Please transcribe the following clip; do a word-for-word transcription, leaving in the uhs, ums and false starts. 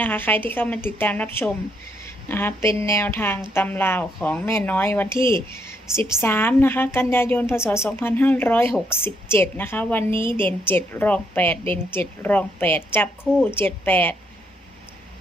นะคะ ใครที่เข้ามาติดตามรับชม นะคะ เป็นแนวทางตำราวของแม่น้อยวันที่ สิบสาม นะคะ กันยายน พศ สองพันห้าร้อยหกสิบเจ็ด นะคะ วันนี้เด่น เจ็ด รอง แปด เด่น เจ็ด รอง แปด จับคู่ เจ็ด แปด